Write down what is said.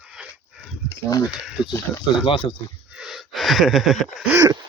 Мабуть, тут хтось лазив тут.